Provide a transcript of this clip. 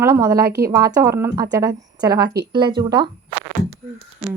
മുതലാക്കി വാച്ച ഒരെണ്ണം അച്ചട ചിലവാക്കി അല്ലേ ചൂട്ടാ?